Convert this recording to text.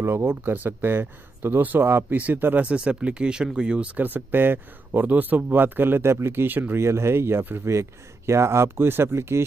Log out कर सकते हैं। तो दोस्तों आप इसी तरह से इस एप्लीकेशन को यूज़ कर सकते हैं। और दोस्तों बात कर लेते हैं एप्लीकेशन रियल है या फिर फेक। क्या आपको इस एप्लीकेशन